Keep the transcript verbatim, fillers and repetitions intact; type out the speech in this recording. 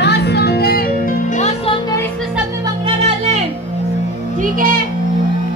Last song है, last song है, इसमें सब में भंगड़ा डालना है, ठीक है?